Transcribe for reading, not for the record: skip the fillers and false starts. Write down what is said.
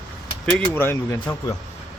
배기구 라인도 괜찮고요.